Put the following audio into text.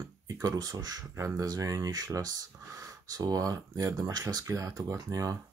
Ikaruszos rendezvény is lesz, szóval érdemes lesz kilátogatni a